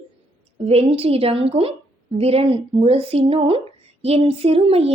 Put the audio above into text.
வென்றிரங்கும் விறன் முரசினோன் என் சிறுமையின்.